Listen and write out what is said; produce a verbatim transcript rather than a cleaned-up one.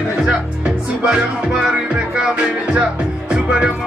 Imejaa. Subaru ya mabaru imekaa imejaa. Subaru ya.